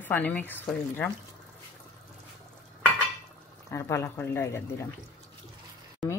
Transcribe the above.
পানি মিক্স করে দিলাম আর ভালা করি লাইরা দিলাম। আমি।